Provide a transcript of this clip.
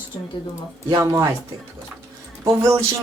Чим ти думав. Я майстер просто. По величині.